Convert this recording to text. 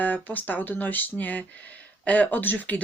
Posta odnośnie odżywki.